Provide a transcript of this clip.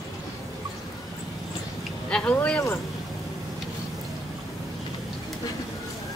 Ahoi, ama.